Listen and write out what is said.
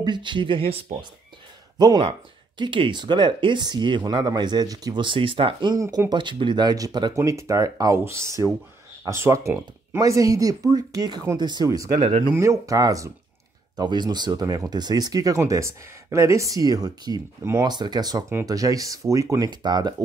Obtive a resposta. Vamos lá. O que que é isso? Galera, esse erro nada mais é de que você está em incompatibilidade para conectar a sua conta. Mas RD, por que que aconteceu isso? Galera, no meu caso, talvez no seu também aconteça isso. O que que acontece? Galera, esse erro aqui mostra que a sua conta já foi conectada.